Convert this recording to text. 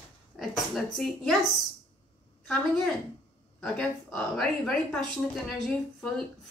Let's see. Yes, coming in. Okay, very, very passionate energy, full.